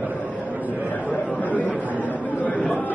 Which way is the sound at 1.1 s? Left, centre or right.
Left.